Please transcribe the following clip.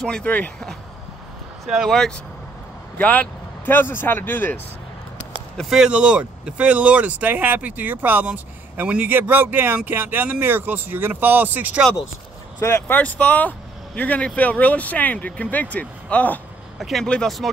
23. See how that works? God tells us how to do this. The fear of the Lord. The fear of the Lord is stay happy through your problems. And when you get broke down, count down the miracles. You're going to fall six troubles. So that first fall, you're going to feel real ashamed and convicted. Oh, I can't believe I smoked.